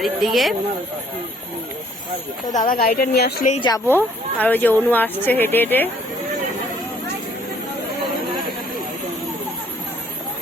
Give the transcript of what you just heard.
বাড়ির দিকে। তো দাদা গাড়িটা নিয়ে আসলেই যাব। আর ওই যে অনু আসছে হেঁটে হেঁটে।